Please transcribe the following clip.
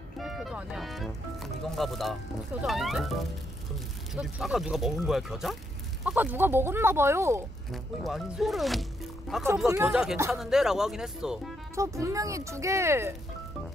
겨자 아니야. 그럼 이건가 보다. 겨자 아닌데? 그럼 아까 누가 먹은 거야, 겨자? 아까 누가 먹었나 봐요. 어, 이거 아닌데? 소름. 아까 누가 겨자 괜찮은데? 라고 하긴 했어. 저 분명히 두 개.